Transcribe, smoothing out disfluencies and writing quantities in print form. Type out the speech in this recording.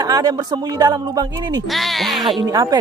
Ada yang bersembunyi dalam lubang ini nih. Wah, ini apa ya?